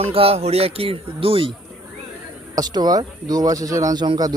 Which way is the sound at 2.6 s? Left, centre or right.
Right.